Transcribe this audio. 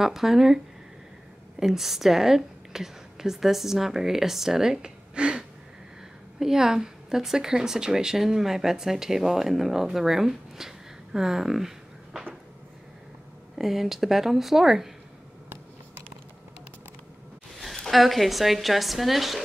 Planner instead, because this is not very aesthetic. But yeah, that's the current situation. My bedside table in the middle of the room, and the bed on the floor. Okay, so I just finished